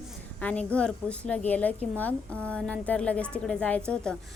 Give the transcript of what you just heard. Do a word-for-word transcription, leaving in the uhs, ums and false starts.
आणि घर पुसलं गेलं की मग नंतर लगेच तिकडे जायचं होतं.